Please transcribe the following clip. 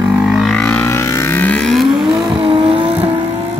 (no speech)